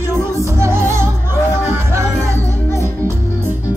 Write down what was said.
You step out of the living.